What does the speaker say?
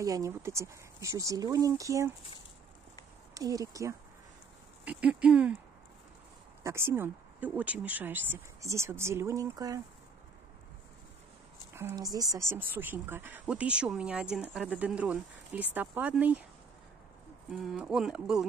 Вот эти еще зелененькие эрики. Так, Семен, ты очень мешаешься. Здесь вот зелененькая. Здесь совсем сухенькая. Вот еще у меня один рододендрон листопадный. Он был